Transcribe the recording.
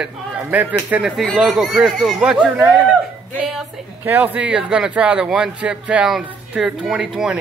Memphis, Tennessee local Krystals. What's your name? Kelsey. Kelsey is going to try the One Chip Challenge 2020.